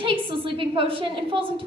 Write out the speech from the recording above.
Takes the sleeping potion and falls into